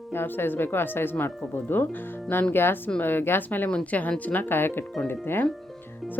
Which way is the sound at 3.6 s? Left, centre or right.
Centre.